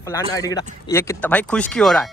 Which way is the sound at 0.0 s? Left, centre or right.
Centre.